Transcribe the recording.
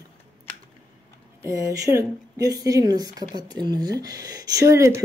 Şöyle göstereyim nasıl kapattığımızı. Şöyle yapıyoruz.